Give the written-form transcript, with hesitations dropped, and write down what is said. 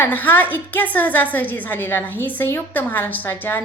हा इतक्या सहजासहजी झालेला नाही. संयुक्त महाराष्ट्राच्या.